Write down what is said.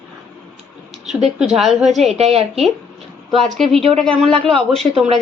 শুধু একটু ঝাল হয়েছে এটাই আর কি। তো আজকের ভিডিওটা কেমন লাগলো অবশ্যই তোমরা।